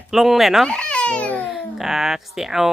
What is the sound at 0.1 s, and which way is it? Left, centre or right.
Speech, centre.